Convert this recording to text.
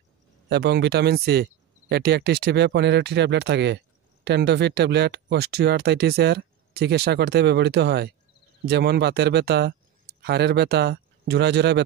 এবং vitamin C. এটি একটি স্ট্রিপে 15টি ট্যাবলেট থাকে। টেন্ডোফিট ট্যাবলেট অস্টিওআর্থ্রাইটিসের চিকিৎসা করতে ব্যবহৃত হয়, যেমন বাতের ব্যথা, হাড়ের ব্যথা, জোড়া জোড়া ব্যথা।